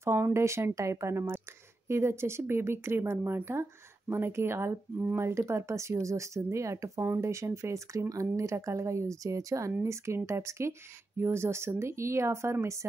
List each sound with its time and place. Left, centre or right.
0.0 s speech: right